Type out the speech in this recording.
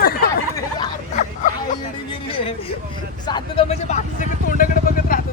साधता म्हणजे बाकी सगळे तोंडाकडे बघत राहतात.